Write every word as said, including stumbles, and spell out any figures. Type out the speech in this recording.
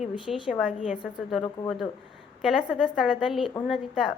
ವಿಶೇಷವಾಗಿ ಯಶಸ್ಸು ದೊರಕುವುದು. ಕೆಲಸದ ಸ್ಥಳದಲ್ಲಿ ಉನ್ನತ.